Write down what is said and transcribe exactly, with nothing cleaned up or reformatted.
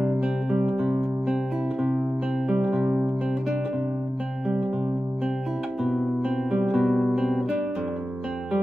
(no speech)